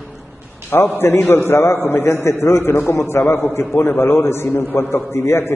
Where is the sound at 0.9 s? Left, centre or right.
Left.